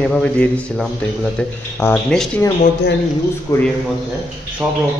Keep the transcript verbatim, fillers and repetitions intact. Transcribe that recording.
এভাবে দিয়ে দিচ্ছিলাম তো এগুলাতে। আর নেস্টিংয়ের মধ্যে আমি ইউজ করি এর মধ্যে সব রকম।